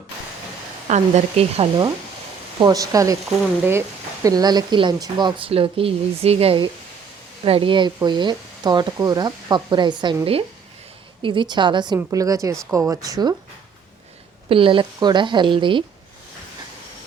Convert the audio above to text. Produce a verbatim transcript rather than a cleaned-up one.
అందరికీ హలో. పోషకాలు ఎక్కువ ఉండే పిల్లలకి లంచ్ బాక్స్లోకి ఈజీగా రెడీ అయిపోయే తోటకూర పప్పు రైస్ అండి. ఇది చాలా సింపుల్గా చేసుకోవచ్చు, పిల్లలకు కూడా హెల్దీ.